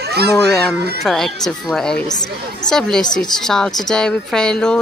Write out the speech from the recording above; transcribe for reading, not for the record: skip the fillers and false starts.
More proactive ways. So bless each child today, we pray, Lord.